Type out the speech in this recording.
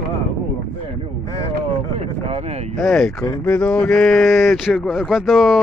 Ah, oh, va bene, oh, questa è meglio. Ecco, vedo che quando.